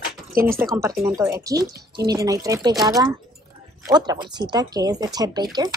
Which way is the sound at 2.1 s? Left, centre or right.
Centre.